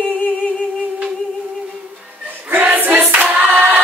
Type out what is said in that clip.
Christmas time.